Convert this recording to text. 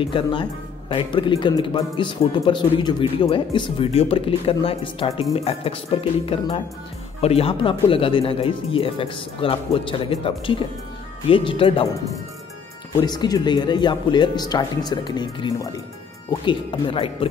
करना है। राइट पर क्लिक करने के बाद इस फोटो पर, सॉरी जो वीडियो है इस वीडियो पर क्लिक करना है। स्टार्टिंग में FX पर क्लिक करना है और यहाँ पर आपको लगा देना है गाइस ये FX, अगर आपको अच्छा लगे तब, ठीक है। ये जिटर डाउन और इसकी जो लेयर है ये आपको लेयर स्टार्टिंग से रखनी है ग्रीन वाली। ओके, अब मैं राइट पर